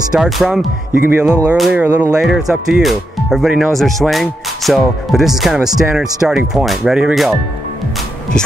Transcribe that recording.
Start from. You can be a little earlier, a little later, it's up to you. Everybody knows their swing, so, but this is kind of a standard starting point. Ready? Here we go. Just